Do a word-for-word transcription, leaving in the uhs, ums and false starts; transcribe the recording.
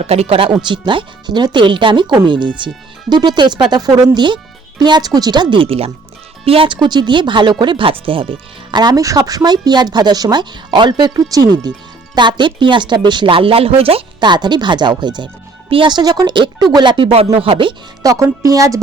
তরকারি করা উচিত নয়, সেজন্য তেলটা আমি কমিয়ে নিয়েছি। দুটো তেজপাতা ফোড়ন দিয়ে পেঁয়াজ কুচিটা দিয়ে দিলাম। পেঁয়াজ কুচি দিয়ে ভালো করে ভাজতে হবে। আর আমি সবসময় পেঁয়াজ ভাজার সময় অল্প একটু চিনি দিই, তাতে পেঁয়াজটা বেশ লাল লাল হয়ে যায়, তাড়াতাড়ি ভাজাও হয়ে যায়। পেঁয়াজটা যখন একটু গোলাপি বর্ণ হবে তখন পেঁয়াজ।